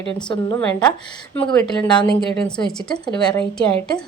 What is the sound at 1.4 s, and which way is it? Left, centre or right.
Speech, centre.